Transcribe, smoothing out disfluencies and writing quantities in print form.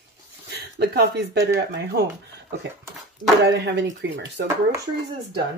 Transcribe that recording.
The coffee's better at my home. Okay, but I didn't have any creamer. So groceries is done.